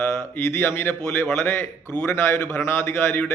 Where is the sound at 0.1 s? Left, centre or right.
Left.